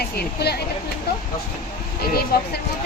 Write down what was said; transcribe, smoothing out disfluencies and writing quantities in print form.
খুলেন, এটা খুলেন তো। এই বক্সের মধ্যে।